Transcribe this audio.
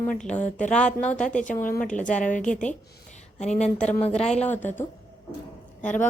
म्हटलं ते राहत नव्हता, त्याच्यामुळे म्हटलं जरा वेळ घेते आणि नंतर मग राहिला होता तो. तर.